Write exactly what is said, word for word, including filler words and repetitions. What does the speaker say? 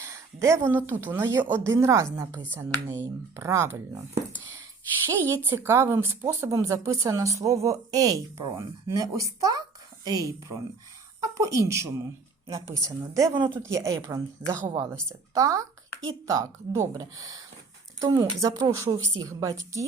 Де воно тут? Воно є один раз написано name. Правильно. Ще є цікавим способом записано слово apron. Не ось так apron, а по-іншому написано. Де воно тут є apron? Заховалося. Так і так. Добре. Тому запрошую всіх батьків.